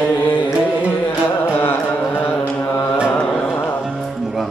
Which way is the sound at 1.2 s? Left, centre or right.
Left.